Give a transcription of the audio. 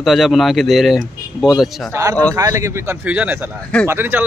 ताज़ा बना के दे रहे हैं, बहुत अच्छा। चार दिन खाए लेकिन कंफ्यूजन है साला, पता नहीं चल।